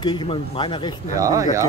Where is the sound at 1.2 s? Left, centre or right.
Centre.